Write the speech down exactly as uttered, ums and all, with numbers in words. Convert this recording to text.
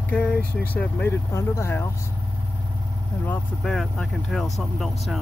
Okay, so you see I've made it under the house, and right off the bat I can tell something don't sound